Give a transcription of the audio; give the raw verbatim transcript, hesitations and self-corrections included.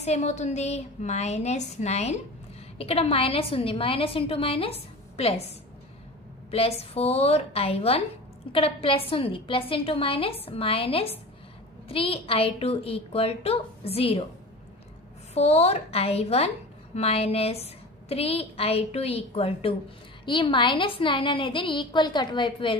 ఏమవుతుంది? Minus nine. ఇక్కడ minus ఉంది, minus into minus plus, plus four I one. ఇక్కడ plus ఉంది, plus into minus minus three I two equal to zero. Four I one minus three I two equal to, ఈ minus nine అనేది equal అటువైపు.